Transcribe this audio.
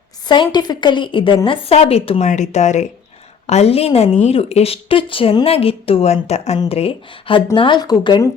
Scientifically ಇದನ್ನು ಸಾಬೀತು ಮಾಡಿದ್ದಾರೆ. ಅಲ್ಲಿನ ನೀರು ಎಷ್ಟು ಚೆನ್ನಾಗಿತ್ತು ಅಂತ ಅಂದರೆ 14 ಗಂಟೆ.